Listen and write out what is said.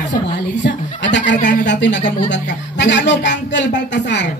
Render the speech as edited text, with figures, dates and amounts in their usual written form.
Sabali sa. Adda kargana datoy nagamutan ka. Taga ano ka, Uncle Baltasar?